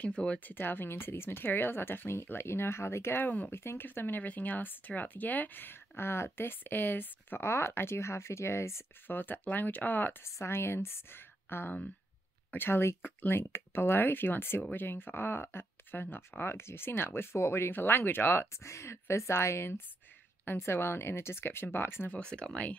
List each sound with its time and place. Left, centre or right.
0.0 s speech: left
0.5 s speech: left
3.2 s speech: left
3.5 s speech: left
7.4 s speech: left
9.0 s speech: left
10.2 s speech: left
16.2 s speech: left
18.6 s speech: left
22.1 s speech: centre